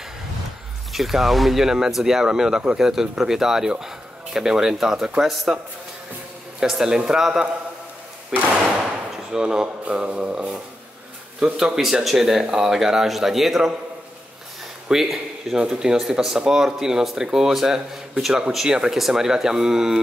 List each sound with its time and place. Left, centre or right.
0.9 s speech: centre
6.6 s speech: centre
14.9 s speech: centre